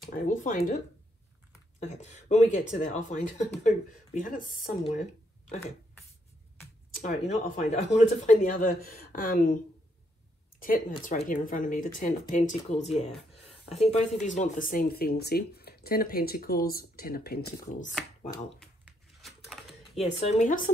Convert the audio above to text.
I will find it. Okay, when we get to there, I'll find it. No, we had it somewhere. Okay. All right, you know what? I'll find it. I wanted to find the other ten, it's right here in front of me, the Ten of Pentacles, yeah. I think both of these want the same thing, see? Ten of Pentacles, Ten of Pentacles. Wow. Yeah, so we have some